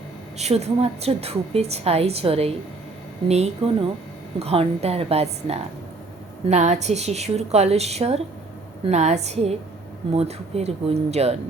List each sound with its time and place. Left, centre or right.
0.3 s a woman's voice: right